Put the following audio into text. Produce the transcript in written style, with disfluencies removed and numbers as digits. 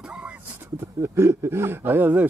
Что-то. А я, знаешь,